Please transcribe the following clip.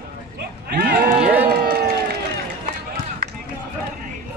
Yeah.